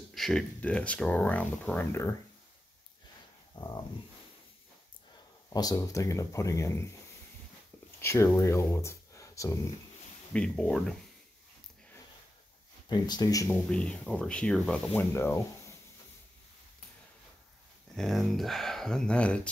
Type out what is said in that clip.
Shaped disc all around the perimeter. Also thinking of putting in chair rail with some beadboard. Paint station will be over here by the window. And other than that,